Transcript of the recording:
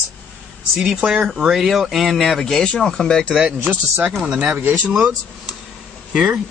CD player, radio, and navigation. I'll come back to that in just a second when the navigation loads. Here,